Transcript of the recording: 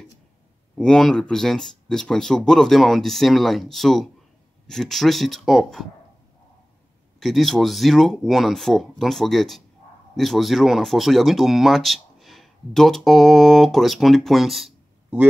1 represents this point. So both of them are on the same line. So if you trace it up, okay, this was 0, 1, and 4. Don't forget, this was 0, 1, and 4. So you're going to match, dot all corresponding points where.